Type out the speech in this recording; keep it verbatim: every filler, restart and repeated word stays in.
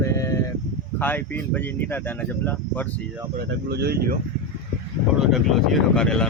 ખાઈ પીને પછી નિરાતે આના જબલા ભરશી. આપણે ઢગલો જોઈ લ્યો, થોડો ઢગલો થયો કારેલાનો.